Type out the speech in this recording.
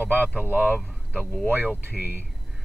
About the love, the loyalty.